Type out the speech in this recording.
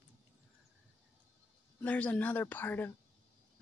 There's another part of